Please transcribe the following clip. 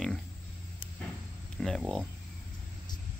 And it will.